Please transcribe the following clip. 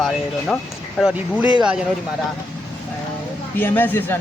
ပါတယ်တော့နော်အဲ့တော့ဒီဘူးလေးကကျွန်တော်ဒီမှာဒါBMS system။